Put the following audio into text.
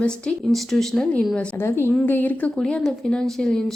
Domestic institutional invest, அதாவது இங்கே இருக்கக்கூடிய அந்த ஃபினான்ஷியல்.